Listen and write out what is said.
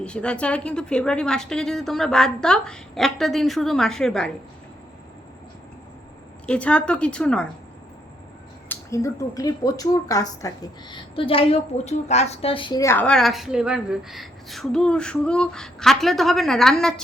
তাছাড়া কিন্তু ফেব্রুয়ারি মাসটাকে যদি তোমরা বাদ দাও, একটা দিন শুধু মাসের বাড়ে, এছাড়া তো কিছু নয়। কিন্তু টুকলির প্রচুর কাজ থাকে। তো যাই হোক, প্রচুর কাজটা সেরে আবার আসলে। এবার শুধু শুধু খাটলে তো হবে না, রান্নার।